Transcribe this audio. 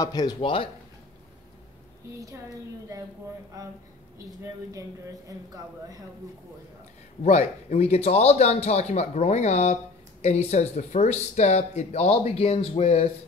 Up his what? He's telling you that growing up is very dangerous and God will help you growing up. Right. And he gets all done talking about growing up, and he says the first step, it all begins with.